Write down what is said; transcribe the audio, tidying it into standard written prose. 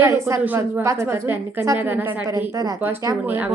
लोक तुळशी विवाह करतात 5 वाजून त्यांनी 7 मिनिटांपर्यंत राहते. कन्यादानासाठी उपवास ठेवणे. त्यामुळे.